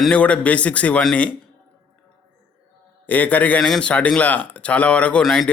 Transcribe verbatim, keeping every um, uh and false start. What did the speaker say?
అన్నీ కూడా బేసిక్స్ ఇవన్నీ. ఏ కర్రీకైనా కానీ స్టార్టింగ్లో చాలా వరకు నైంటీ.